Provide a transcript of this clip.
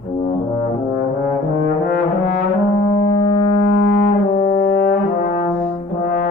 (no speech)